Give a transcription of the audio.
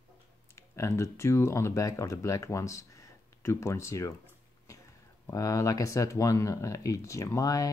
And the two on the back are the black ones, 2.0. Like I said, one HDMI.